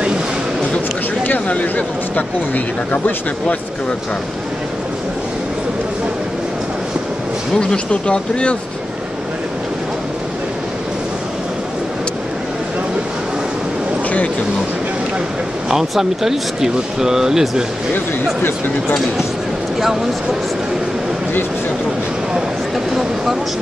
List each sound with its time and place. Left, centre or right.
1.5 s speech: left
7.7 s speech: left
15.7 s speech: centre
17.9 s speech: left